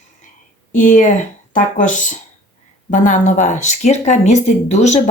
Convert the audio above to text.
І також бананова шкірка містить дуже